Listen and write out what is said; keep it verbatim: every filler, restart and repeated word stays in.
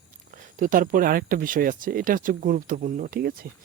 তো তারপরে আরেকটা বিষয় আছে, এটা হচ্ছে গুরুত্বপূর্ণ, ঠিক আছে।